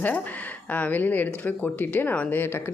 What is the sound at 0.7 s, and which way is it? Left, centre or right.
A woman's voice, left.